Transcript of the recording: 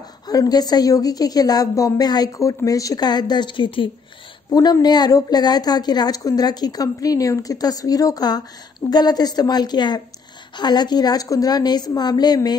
और उनके सहयोगी के खिलाफ बॉम्बे हाई कोर्ट में शिकायत दर्ज की थी। पूनम ने आरोप लगाया था कि राज कुंद्रा की कंपनी ने उनकी तस्वीरों का गलत इस्तेमाल किया है। हालांकि राज कुंद्रा ने इस मामले में